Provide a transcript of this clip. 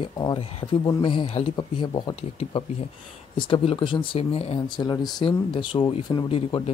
और heavy bone में है, हेल्दी पपी है, बहुत ही एक्टिव पपी है। इसका भी लोकेशन सेम है and seller is same. So if anybody required.